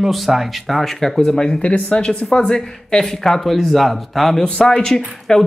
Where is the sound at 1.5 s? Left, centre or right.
Left; by 3.5 s centre.